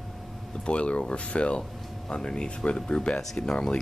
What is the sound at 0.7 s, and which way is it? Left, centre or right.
Speech, left.